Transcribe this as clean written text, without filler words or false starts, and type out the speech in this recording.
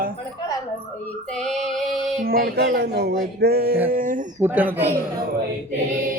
ಮೊಣಕಾಲ ನೋವೈತೆ. ಮೊಣಕಾಲ ನೋವೈತೆ. ಪೂರ್ತಿ. ನೋವೈತೆ.